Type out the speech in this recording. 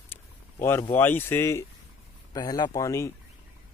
और बुआई से पहला पानी।